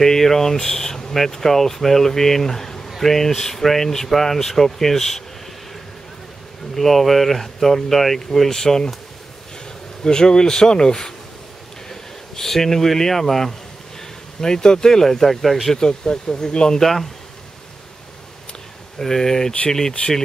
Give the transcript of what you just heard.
Keirons, Metcalf, Melvin, Prince, French, Barnes, Hopkins, Glover, Thorndike, Wilson. Dużo Wilsonów. Syn Williama. No i to tyle, także to tak to wygląda. Czyli.